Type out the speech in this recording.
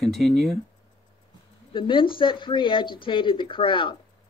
Continue. The men set free agitated the crowd.